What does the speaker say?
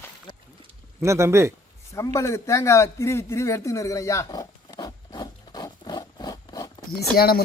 என்ன தம்பி? சம்பளுக்கு தேங்காவை திருவி திருவி எடுத்துக்கின்னு இருக்கிறேன் ஐயா. ஈஸியான.